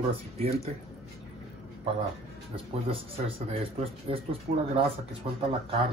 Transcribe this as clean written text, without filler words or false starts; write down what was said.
Recipiente para después deshacerse de esto. Esto es pura grasa que suelta la carne.